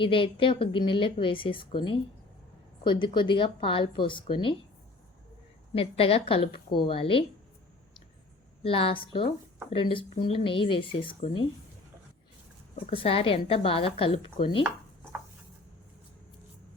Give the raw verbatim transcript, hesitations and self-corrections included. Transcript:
ఇదైతే ఒక గిన్నెలోకి వేసేసుకొని కొద్ది కొద్దిగా పాలు పోసుకొని మెత్తగా కలుపుకోవాలి. లాస్ట్లో రెండు స్పూన్లు నెయ్యి వేసేసుకొని ఒకసారి అంతా బాగా కలుపుకొని.